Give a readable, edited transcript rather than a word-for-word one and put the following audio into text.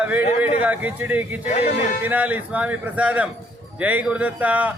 వేడి వేడిగా కిచిడి కిచిడి మీరు తినాలి స్వామి ప్రసాదం. జై గురుదత్త.